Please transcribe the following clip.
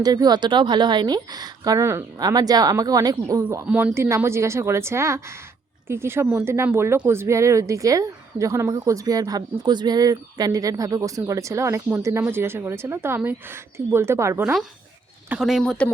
Interview অতটাও ভালো হয়নি, কারণ আমাকে অনেক মন্ত্রীর নামও জিজ্ঞাসা করেছে। হ্যাঁ, কী কী সব মন্ত্রীর নাম বললো কোচবিহারের ওইদিকে, যখন আমাকে কোচবিহারের ক্যান্ডিডেট ভাবে কোশ্চেন করেছিলো, অনেক মন্ত্রীর নামও জিজ্ঞাসা করেছিলো। তো আমি ঠিক বলতে পারবো না এখন এই মুহূর্তে।